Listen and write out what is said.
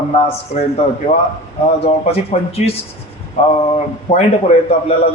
50पर्यंत किंवा जवळपास एक 25 पॉईंटपर्यंत आपल्याला.